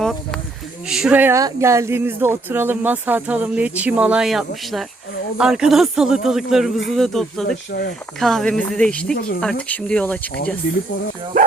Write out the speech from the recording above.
Şuraya geldiğimizde oturalım, masa atalım diye çim alan yapmışlar. Arkadan salatalıklarımızı da topladık. Kahvemizi de içtik. Artık şimdi yola çıkacağız. Deli para.